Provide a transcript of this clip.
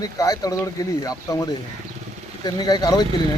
काय तडजोड केली आपसामध्ये, त्यांनी काही कारवाई केली नाही.